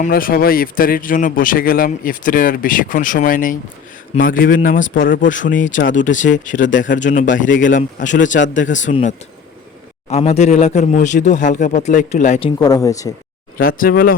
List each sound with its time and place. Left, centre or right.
0.0 s speech: left
12.6 s speech: centre
13.6 s speech: left